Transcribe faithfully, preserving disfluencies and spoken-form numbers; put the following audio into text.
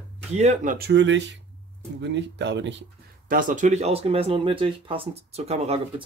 Hier natürlich, wo bin ich? Da bin ich. Das natürlich ausgemessen und mittig, passend zur Kamera.